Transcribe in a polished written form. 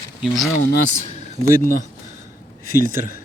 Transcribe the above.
І вже у нас видно фільтр.